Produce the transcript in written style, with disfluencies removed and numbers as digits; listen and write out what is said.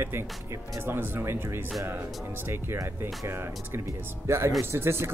I think as long as there's no injuries in stake here, I think it's going to be his. Yeah, I agree. Statistically,